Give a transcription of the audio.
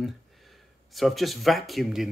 So I've just vacuumed in